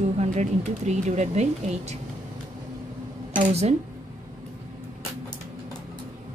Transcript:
200 into 3 divided by 8, 1000.